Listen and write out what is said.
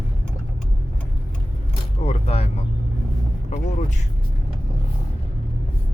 Повертаємо праворуч.